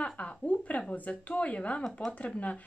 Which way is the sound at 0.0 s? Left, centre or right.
Left.